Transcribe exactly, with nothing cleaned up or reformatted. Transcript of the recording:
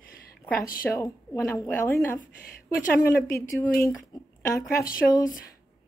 craft show when I'm well enough, which I'm gonna be doing uh, craft shows.